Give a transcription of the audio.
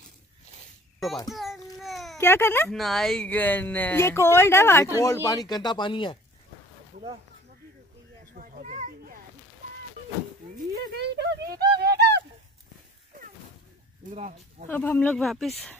क्या करना? नहीं करना। ये कोल्ड है वाटर, कोल्ड पानी, गंदा पानी है। अब हम लोग वापस।